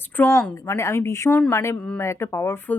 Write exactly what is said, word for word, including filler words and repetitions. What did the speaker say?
Strong, মানে আমি ভীষণ মানে একটা পাওয়ারফুল।